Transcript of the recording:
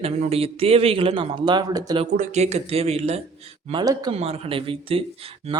நம்மளுடைய தேவைகளை நாம் அல்லாஹ்விடத்தில் கூட கேட்க தேவையில்லை. மலக்குமார்களை வைத்து.